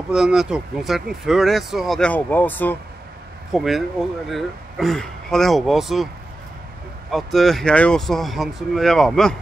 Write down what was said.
På den tåkekonserten. Før det så hadde jeg håpa også komme inn og, eller hadde jeg håpa også at jeg og også han som jeg var med.